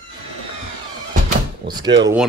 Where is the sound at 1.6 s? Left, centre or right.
Centre.